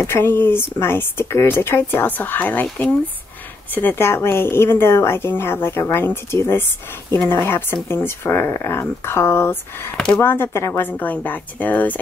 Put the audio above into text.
I'm trying to use my stickers. I tried to also highlight things so that that way, even though I didn't have like a running to-do list, even though I have some things for calls, it wound up that I wasn't going back to those.